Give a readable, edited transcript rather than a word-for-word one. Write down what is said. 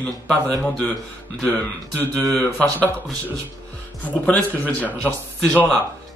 N'ont pas vraiment de, enfin, je sais pas, vous comprenez ce que je veux dire. Genre, ces gens-là.